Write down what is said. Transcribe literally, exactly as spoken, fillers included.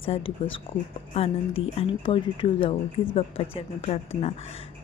दिवस खूप आनंदी आणि पॉझिटिव्ह जावो हीच बाप्पाचरणी प्रार्थना.